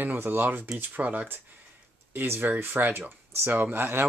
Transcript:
With a lot of beach product is very fragile. So that